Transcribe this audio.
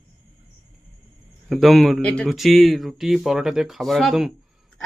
একদম লুচি রুটি পরোটাতে খাবার একদম।